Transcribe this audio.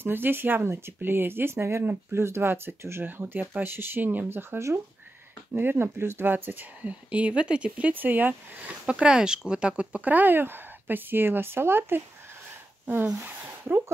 Но здесь явно теплее. Здесь, наверное, плюс 20 уже. Вот я по ощущениям захожу, наверное, плюс 20. И в этой теплице я по краешку, вот так вот по краю посеяла салаты. Руккола.